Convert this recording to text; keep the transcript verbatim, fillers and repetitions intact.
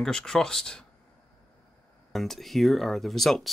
Fingers crossed. And here are the results.